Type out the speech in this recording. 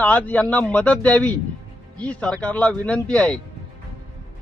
आज यांना मदत द्यावी ही सरकारला विनंती आहे.